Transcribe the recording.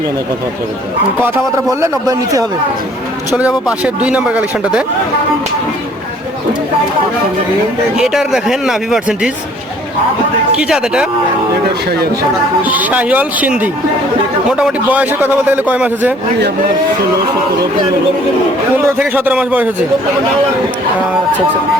কথাবার্তা বলতে হবে। কথাবার্তা বললে 90-এর নিচে হবে। চলে যাবো পাশের 2 নম্বর কালেকশনটাতে। এটার দেখেন নাভি পার্সেন্টেজ। কি জাত এটা? এটা শাহিওয়াল সিন্ধি। মোটামুটি বয়সের কথা বলতে গেলে কয় মাস আছে? আপনার 16, 17, 15। 15 থেকে 17 মাস বয়স আছে। আচ্ছা।